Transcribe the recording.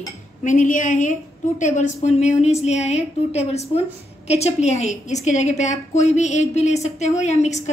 मैंने लिया है 2 टेबलस्पून मेयोनीज लिया है, 2 टेबलस्पून केचप लिया है। इसके जगह पे आप कोई भी एक भी ले सकते हो या मिक्स कर।